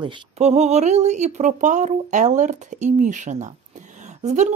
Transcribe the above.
Поговорили і про пару Елерт і Мішина. Звернув.